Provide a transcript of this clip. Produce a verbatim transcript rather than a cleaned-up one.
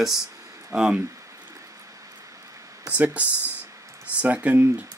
This um, six second.